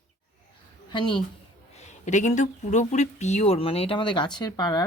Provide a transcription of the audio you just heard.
হানি, এটা কিন্তু পুরোপুরি পিওর, মানে এটা আমাদের গাছের পাড়ার।